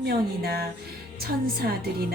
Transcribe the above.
생명이나 천사들이나.